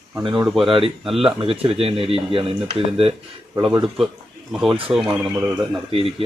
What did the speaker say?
മണ്ണിനോട് പോരാടി നല്ല മികച്ച വിജയം നേടിയിരിക്കുകയാണ്. ഇന്നിപ്പോൾ ഇതിന്റെ വിളവെടുപ്പ് മഹോത്സവമാണ് നമ്മളിവിടെ നടത്തിയിരിക്കുക.